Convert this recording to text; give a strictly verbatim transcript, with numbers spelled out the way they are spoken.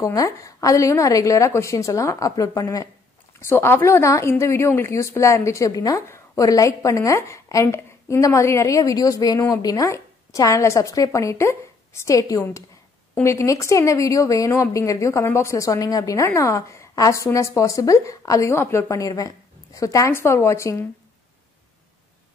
அதுலேயும் நான் ரெகுலராக கொஷின்ஸ் எல்லாம் அப்லோட் பண்ணுவேன். ஸோ அவ்வளோதான். இந்த வீடியோ உங்களுக்கு யூஸ்ஃபுல்லாக இருந்துச்சு அப்படின்னா ஒரு லைக் பண்ணுங்கள். அண்ட் இந்த மாதிரி நிறைய வீடியோஸ் வேணும் அப்படின்னா சேனலை சப்ஸ்கிரைப் பண்ணிவிட்டு ஸ்டே டியூன்ட். உங்களுக்கு நெக்ஸ்ட் என்ன வீடியோ வேணும் அப்படிங்கிறதையும் கமெண்ட் பாக்ஸில் சொன்னீங்க அப்படின்னா நான் as soon as possible அதையும் அப்லோட் பண்ணிடுவேன். So thanks for வாட்சிங்.